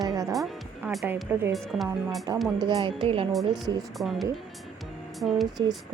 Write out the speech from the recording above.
కదా, ఆ టైప్లో చేసుకున్నాం అనమాట. ముందుగా అయితే ఇలా నూడిల్స్ తీసుకోండి. నూడిల్స్.